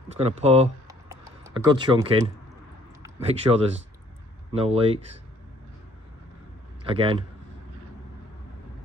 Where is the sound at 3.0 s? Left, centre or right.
Centre.